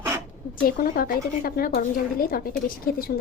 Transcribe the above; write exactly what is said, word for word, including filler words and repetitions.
যে কোনো তরকারিতে কিন্তু আপনারা গরম জল দিলেই তরকারিটা বেশি খেতে সুন্দর।